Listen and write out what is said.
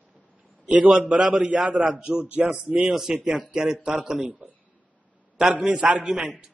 એક વાત બરાબર યાદ રાખજો, જ્યાં સ્નેહ હશે ત્યાં ક્યારે તર્ક નહીં હોય. તર્ક મીન્સ આર્ગ્યુમેન્ટ.